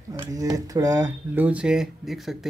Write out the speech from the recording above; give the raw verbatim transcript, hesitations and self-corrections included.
और ये थोड़ा लूज है, देख सकते।